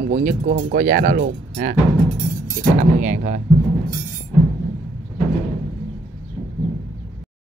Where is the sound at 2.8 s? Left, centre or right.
Right.